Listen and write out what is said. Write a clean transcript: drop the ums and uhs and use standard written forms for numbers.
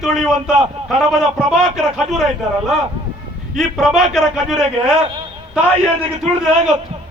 ತುಳಿಯುವಂತ ಕಡಬದ ಪ್ರಭಾಕರ ಖಜೂರ ಇದ್ದಾರಲ್ಲ, ಈ ಪ್ರಭಾಕರ ಖಜೂರೆಗೆ ತಾಯಿಯನಿಗೆ ತುಳಿದೇ ಗೊತ್ತು.